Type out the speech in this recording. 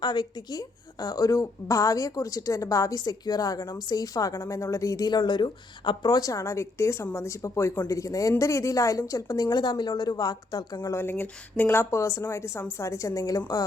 ആ വ്യക്തിക്ക് ഒരു ഭാവിയെക്കുറിച്ചിട്ട് എന്റെ ഭാവി സെക്യൂർ ആകണം, സേഫ് ആകണം എന്നുള്ള രീതിയിലുള്ളൊരു അപ്രോച്ചാണ് ആ വ്യക്തിയെ സംബന്ധിച്ച് ഇപ്പോൾ പോയിക്കൊണ്ടിരിക്കുന്നത്. എന്ത് രീതിയിലായാലും ചിലപ്പോൾ നിങ്ങൾ തമ്മിലുള്ളൊരു വാക്ക് തർക്കങ്ങളോ അല്ലെങ്കിൽ നിങ്ങൾ ആ പേഴ്സണുമായിട്ട് സംസാരിച്ച് എന്തെങ്കിലും